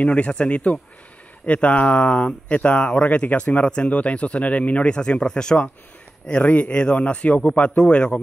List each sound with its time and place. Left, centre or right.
0.0 s speech: left
6.2 s speech: left